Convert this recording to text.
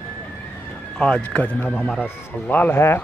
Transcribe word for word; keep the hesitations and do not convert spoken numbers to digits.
आज का जनाब हमारा सवाल है।